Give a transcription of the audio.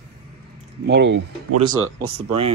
Model, what is it? What's the brand?